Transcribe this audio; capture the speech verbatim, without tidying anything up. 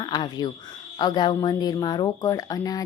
આવ્યું. અગાઉ મંદિરમાં રોકડ, અનાજ.